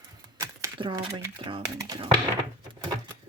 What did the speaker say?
Травень, травень, травень.